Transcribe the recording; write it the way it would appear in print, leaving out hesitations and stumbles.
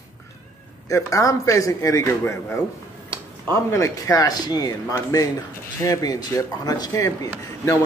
If I'm facing Eddie Guerrero, I'm going to cash in my main championship on a champion. No.